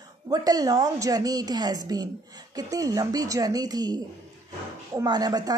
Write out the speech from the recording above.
What a long journey it has been. कितनी लंबी journey थी। उमाना बता।